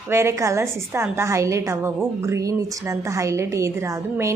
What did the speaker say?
వేరే కలర్స్ ఇస్తే అంత హైలైట్ అవ్వవు, గ్రీన్ ఇచ్చినంత హైలైట్ ఏది రాదు. మెయిన్.